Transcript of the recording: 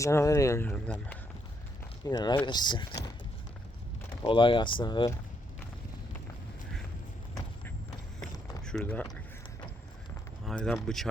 Canavara inanıyorum deme. İnanabilirsin. Kolay gelsin abi. Şurada haydan bıçağı.